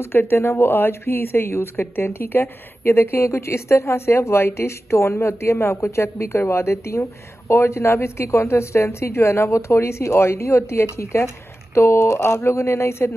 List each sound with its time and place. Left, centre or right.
0.0 s a woman's voice: left